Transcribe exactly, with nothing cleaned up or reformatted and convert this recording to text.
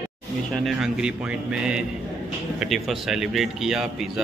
मीशा ने Hungary point में thirty first celebrate किया, पिज़्ज़ा।